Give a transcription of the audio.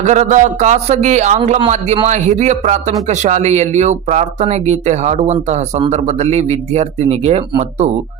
ನಗರದ ಖಾಸಗಿ ಆಂಗ್ಲ ಮಾಧ್ಯಮ ಹಿರಿಯ ಪ್ರಾಥಮಿಕ ಶಾಲೆಯಲ್ಲಿಯೂ ಪ್ರಾರ್ಥನೆ ಗೀತೆ ಹಾಡುವಂತಹ ಸಂದರ್ಭದಲ್ಲಿ ವಿದ್ಯಾರ್ಥಿನಿಗೆ ಮತ್ತು